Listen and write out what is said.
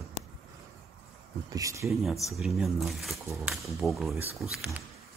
Впечатление от современного такого вот убогого искусства.